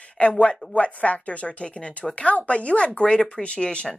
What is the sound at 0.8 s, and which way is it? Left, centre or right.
Speech, left.